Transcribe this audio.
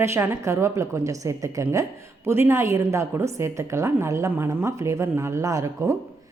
ஃப்ரெஷ்ஷான கருவேப்பிலை கொஞ்சம் சேர்த்துக்கங்க. புதினா இருந்தால் கூட சேர்த்துக்கலாம். நல்ல மணமாக ஃப்ளேவர் நல்லாயிருக்கும்.